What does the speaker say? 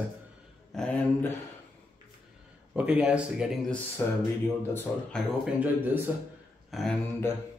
And okay guys, getting this video, that's all. I hope you enjoyed this, and.